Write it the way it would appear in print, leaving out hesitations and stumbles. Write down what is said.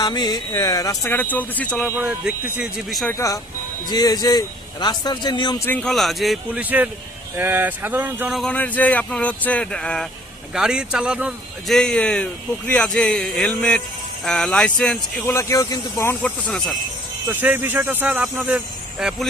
আমি রাস্তাঘাটে চলতেছি, চলার পরে দেখতেছি যে বিষয়টা, যে যে রাস্তার যে নিয়ম শৃঙ্খলা, যে পুলিশের সাধারণ জনগণের যে আপনার হচ্ছে গাড়ি চালানোর যে প্রক্রিয়া, যে হেলমেট, লাইসেন্স, এগুলা কেউ কিন্তু বহন করতেছে না স্যার। তো সেই বিষয়টা স্যার আপনাদের পুলিশ।